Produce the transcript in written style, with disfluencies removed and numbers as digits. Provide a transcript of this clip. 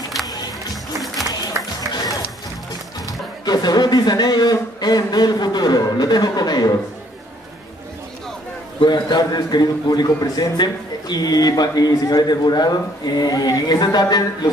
Que según dicen ellos es del futuro. Los dejo con ellos. Buenas tardes, querido público presente y señores del jurado. En esta tarde los